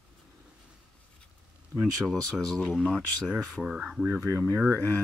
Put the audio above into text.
The windshield also has a little notch there for rear view mirror, and